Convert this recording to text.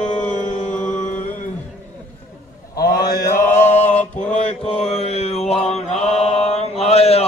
Aya pui pui wang nang aya.